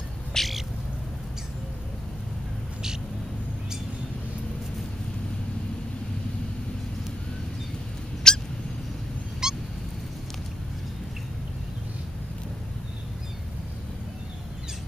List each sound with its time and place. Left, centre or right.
0.3 s cat: centre
8.3 s cat: centre
9.4 s a sound: centre